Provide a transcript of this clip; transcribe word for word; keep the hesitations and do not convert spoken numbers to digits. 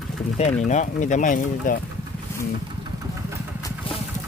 ขุมแท้นี่เนาะมีแต่ไม้มีแต่ตอกอืม.